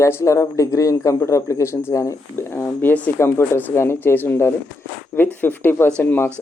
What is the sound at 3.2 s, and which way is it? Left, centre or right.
Speech, left.